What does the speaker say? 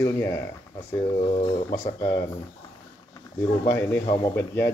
Hasil masakan di rumah ini homemade-nya.